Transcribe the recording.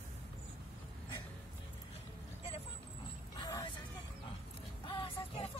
Telefon. Ah, Telefon.